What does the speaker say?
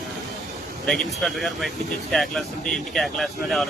Drug inspector గారు బయట నుంచి వచ్చి కేకలేస్తుంటే, ఇంటికి కేకలేస్తున్నారు, ఎవరు.